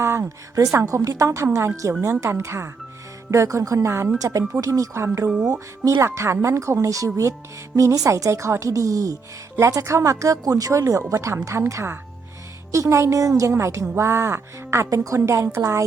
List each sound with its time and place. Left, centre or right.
0.0 s a woman's voice: right
4.2 s a woman's voice: right
4.9 s a woman's voice: right
14.8 s a woman's voice: right